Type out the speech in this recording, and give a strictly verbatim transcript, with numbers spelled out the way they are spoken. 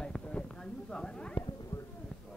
Now you talk.